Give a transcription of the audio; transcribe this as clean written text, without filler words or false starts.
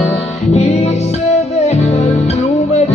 Y se deja el plumerillo.